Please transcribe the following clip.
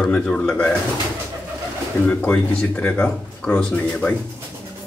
में जोड़ लगाया है, इनमें कोई किसी तरह का क्रॉस नहीं है भाई।